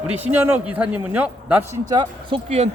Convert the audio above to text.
우리 신현옥 이사님은요, 납신자 속귀현.